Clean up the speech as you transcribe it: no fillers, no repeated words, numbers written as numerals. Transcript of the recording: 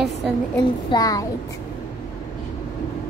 Inside.